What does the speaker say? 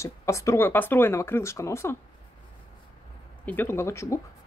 Построенного крылышка носа идет уголочек губ.